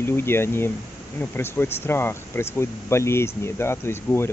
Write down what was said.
Люди, они, ну, происходит страх, происходит болезни, да, то есть горе.